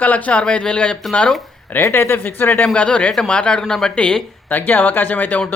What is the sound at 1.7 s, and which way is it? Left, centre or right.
Speech, left.